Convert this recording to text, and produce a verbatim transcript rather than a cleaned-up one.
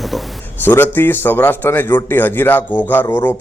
હતો. સુરતથી સૌરાષ્ટ્રને જોડતી હજીરા ઘોઘા રોરો.